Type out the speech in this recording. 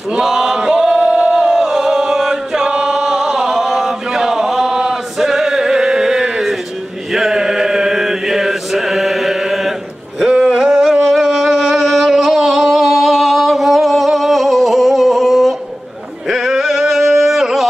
Λαγό κι αβιάσες γέλιεσαι. Έλα, έλα.